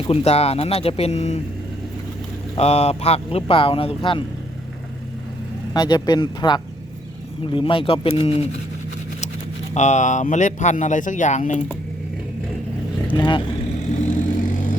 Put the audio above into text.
คุณตานั้นน่าจะเป็น ผักหรือเปล่านะทุกท่าน น่าจะเป็นผัก หรือไม่ก็เป็น เมล็ดพันธุ์อะไรสักอย่างหนึ่ง นะฮะ